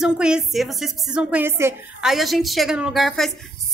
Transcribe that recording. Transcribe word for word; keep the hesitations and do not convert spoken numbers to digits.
Conhecer, vocês precisam conhecer. Aí a gente chega no lugar e faz...